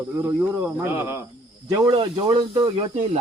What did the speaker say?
ಇವರು ಮಾಡ್ಬೋದು. ಜವಳದ್ದು ಯೋಚನೆ ಇಲ್ಲ.